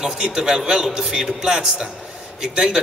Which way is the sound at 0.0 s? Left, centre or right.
Centre.